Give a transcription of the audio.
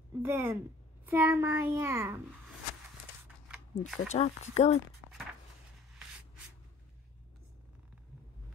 Them. Sam I am. Good job. Keep going.